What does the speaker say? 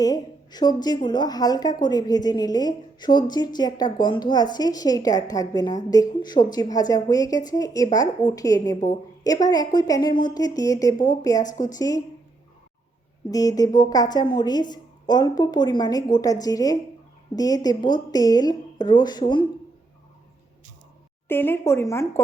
সবজিগুলো হালকা করে ভেজে নিলে সবজির যে একটা গন্ধ আছে সেইটা আর থাকবে না। দেখুন সবজি ভাজা হয়ে গেছে, এবার উঠিয়ে নেব। এবার একই প্যানের মধ্যে দিয়ে দেব পেঁয়াজ কুচি, দিয়ে দেব কাঁচামরিচ, অল্প পরিমাণে গোটা জিরে, দিয়ে দেব তেল, রসুন। তেলের পরিমাণ।